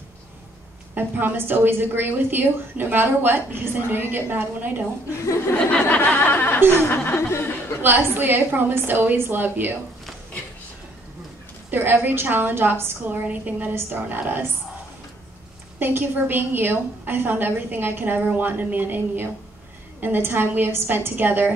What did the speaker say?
I promise to always agree with you, no matter what, because I know you get mad when I don't. Lastly, I promise to always love you through every challenge, obstacle, or anything that is thrown at us. Thank you for being you. I found everything I could ever want in a man in you. And the time we have spent together